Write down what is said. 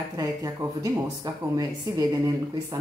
Tretiakov di Mosca, come si vede in questa